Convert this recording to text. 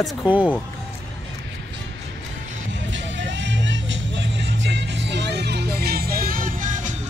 That's cool.